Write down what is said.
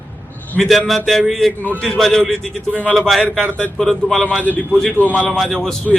मी त्यांना त्यावेळी एक नोटीस बजावली होती की तुम्ही मला बाहेर काढतायत, परंतु मला माझं डिपॉझिट व मला माझ्या वस्तू.